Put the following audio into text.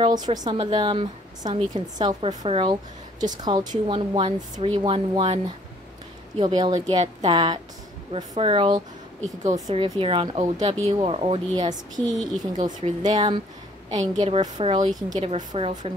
For some of them, some you can self-referral. Just call 211-311. You'll be able to get that referral. You could go through if you're on OW or ODSP. You can go through them and get a referral. You can get a referral from